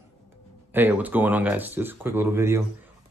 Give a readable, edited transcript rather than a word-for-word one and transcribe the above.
Hey, what's going on, guys? Just a quick little video.